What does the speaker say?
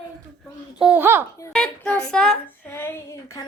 Oha! Evet dostlar.